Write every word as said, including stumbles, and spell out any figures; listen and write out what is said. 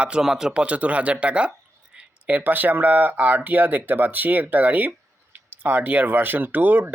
মাত্র মাত্র পঁচাত্তর হাজার টাকা। এর পাশে আমরা আরটিআর দেখতে পাচ্ছি একটা গাড়ি, RTR version two.